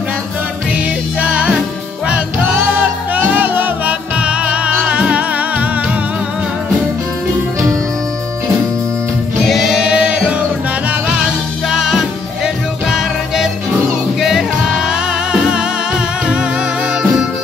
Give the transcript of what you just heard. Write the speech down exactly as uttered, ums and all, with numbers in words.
Una sonrisa cuando todo va mal. Quiero una alabanza en lugar de tu quejar.